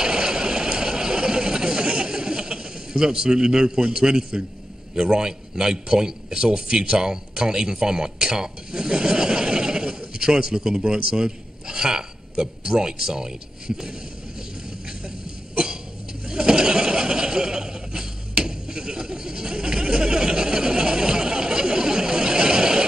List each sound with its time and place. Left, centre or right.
0.0 s vehicle: right
5.1 s a man's voice: right
15.5 s cough: right
16.3 s a sound: right